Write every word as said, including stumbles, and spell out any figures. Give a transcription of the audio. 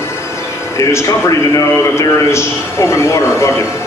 It is comforting to know that there is open water above you.